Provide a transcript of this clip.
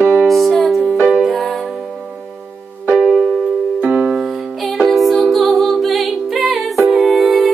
Se duvidar, Ele é socorro bem presente.